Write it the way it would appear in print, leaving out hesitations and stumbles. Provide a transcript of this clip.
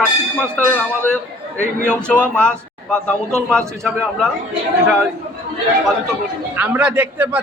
কার্তিক মাসটার আমাদের এই নিয়ম সেবা মাস বা দামোদর মাস হিসাবে আমরা এটা পালিত করি। আমরা দেখতে পাচ্ছি।